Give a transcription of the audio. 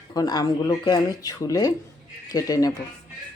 এখন আমগুলোকে আমি ছুলে কেটে নেব।